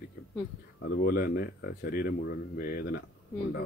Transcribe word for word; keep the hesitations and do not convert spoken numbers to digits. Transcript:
അതുപോലെ തന്നെ ശരീരം മുഴുവൻ വേദന ഉണ്ടാവും.